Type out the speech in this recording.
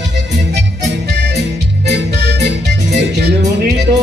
Échele bonito.